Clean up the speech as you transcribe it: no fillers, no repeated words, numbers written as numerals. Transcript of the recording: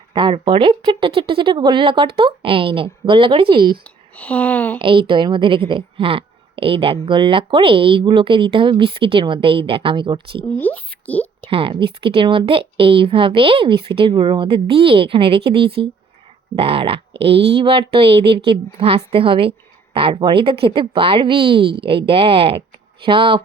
তারপরে ছোট্ট ছোট্ট ছোট্ট গোল্লা কর তো। এই নে, গোল্লা করেছিস? হ্যাঁ। এই তো, এর মধ্যে রেখে দে। হ্যাঁ, এই দেখ, গোল্লা করে এইগুলোকে দিতে হবে বিস্কিটের মধ্যে। এই দেখ আমি করছি। বিস্কিট? হ্যাঁ, বিস্কিটের মধ্যে এইভাবে বিস্কিটের গুঁড়োর মধ্যে দিয়ে এখানে রেখে দিয়েছি। দাঁড়া, এইবার তো এদেরকে ভাজতে হবে, তারপরেই তো খেতে পারবি। এই দেখ সব।